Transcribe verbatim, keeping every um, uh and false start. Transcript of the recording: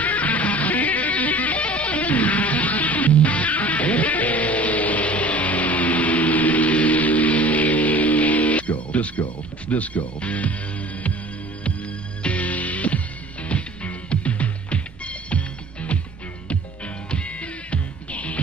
Disco, disco, disco.